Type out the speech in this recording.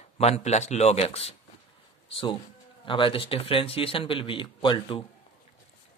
1 plus log x. So our this differentiation will be equal to